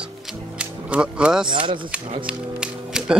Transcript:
Was? Ja, das ist Max.